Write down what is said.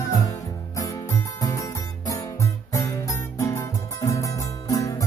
(no speech)